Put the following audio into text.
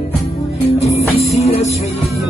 Difficile à suivre.